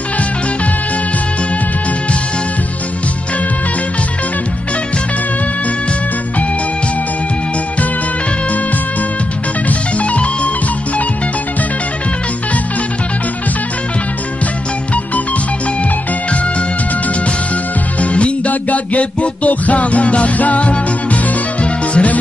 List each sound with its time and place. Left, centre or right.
9.7 s music: left
18.0 s music: left